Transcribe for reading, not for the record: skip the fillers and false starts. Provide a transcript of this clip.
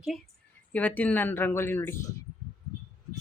Okay, ಇವತ್ತಿನ ನನ್ನ ರಂಗೋಲಿ ನೋಡಿ.